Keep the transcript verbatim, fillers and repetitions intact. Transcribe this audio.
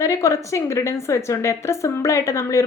വളരെ കുറച്ച് ഇൻഗ്രീഡിയൻസ് വെച്ചുകൊണ്ട് എത്ര സിമ്പിളായിട്ട് നമ്മൾ ഈ ഒരു